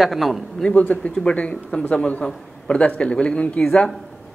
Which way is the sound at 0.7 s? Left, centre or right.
Left.